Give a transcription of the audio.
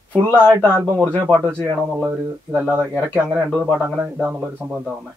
ഫുള്ളായിട്ട് album original പാട്ട് വെച്ച് ചെയ്യണമെന്നുള്ള ഒരു ഇതല്ലാതെ ഇടയ്ക്ക് അങ്ങനെ രണ്ടു മൂന്ന് പാട്ട് അങ്ങനെ ഇടാന്നുള്ള ഒരു സംഭവം എന്താ വന്നത്?